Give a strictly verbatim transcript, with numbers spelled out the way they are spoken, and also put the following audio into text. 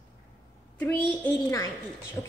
three eighty-nine each.